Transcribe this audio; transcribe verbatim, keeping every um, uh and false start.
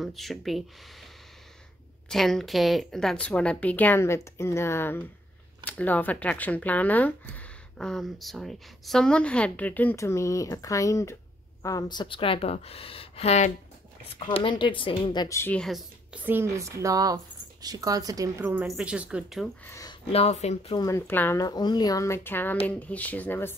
It should be ten K. That's what I began with in the Law of Attraction Planner. Um, sorry, someone had written to me, a kind um, subscriber had commented saying that she has seen this law of, she calls it improvement, which is good too, law of improvement planner only on my channel. I mean, he, she's never